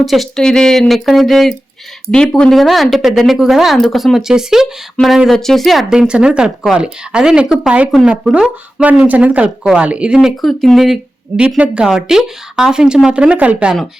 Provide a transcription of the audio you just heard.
Chest ఇది neck అనేది deep ఉంది కదా, అంటే పెద్ద నెక్ కదా, అందుకోసం వచ్చేసి మనం ఇది వచ్చేసి అర్ధ ఇంచ్ అనేది కలుపుకోవాలి. అదే నెక్ పైకి ఉన్నప్పుడు 1 ఇంచ్ అనేది కలుపుకోవాలి. ఇది నెక్ కింది డీప్ నెక్ కాబట్టి హాఫ్ ఇంచ్ మాత్రమే కలిపాను.